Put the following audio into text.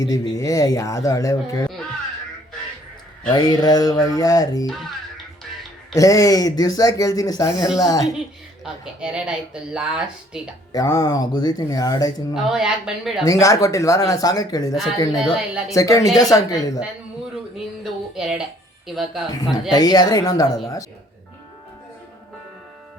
ಇದೀವಿ, ಯಾವ್ದೋ ಹಳೆ ಕೇಳಿ. ವೈರಲ್ ವಯ್ಯಾರಿ. ಏಯ್, ದಿವ್ಸ ಕೇಳ್ತೀನಿ ಸಾಂಗ್ ಎಲ್ಲ. ಓಕೆ, ಎರಡಾಯ್ತು ಲಾಸ್ಟ್ ಈಗ. ಹಾ, ಗುದಿತೀನಿ, ಹಾಡಾಯ್ತೀನಿ. ಓ, ಯಾಕೆ ಬಂದ್ಬಿಡು. ನಿಂಗೆ ಯಾರು ಕೊಟ್ಟಿಲ್ವಾ? ನಾನು ಸಾಂಗ್ ಕೇಳಿಲ್ಲ ಸೆಕೆಂಡ್. ಅಲ್ಲ, ಇಲ್ಲ, ನೀನ್ ಕೊಡ್ಲೇ ಇಲ್ಲ. ಸೆಕೆಂಡ್ ನಿಜ ಸಾಂಗ್ ಕೇಳಿಲ್ಲ. ನನ್ ಮೂರು, ನಿಂದು ಎರಡೇ ಇವಾಗ. ಟೈ ಆದ್ರೆ ಇನ್ನೊಂದು ಆಡಲ್ಲ.